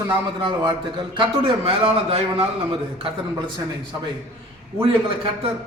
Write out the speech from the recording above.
நாமத்தினால் வாழ்த்துக்கள். கர்த்தருடைய மேலான தயவினால் நமது கர்த்தரின் பலசேனை சபை ஊழியங்களை கர்த்தர்